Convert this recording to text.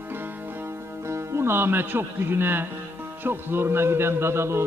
Bu name çok gücüne, çok zoruna giden Dadaloğlu.